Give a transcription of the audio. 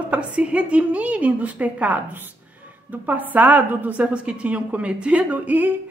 Para se redimirem dos pecados do passado, dos erros que tinham cometido e